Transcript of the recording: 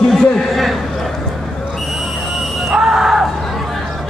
Şimşek.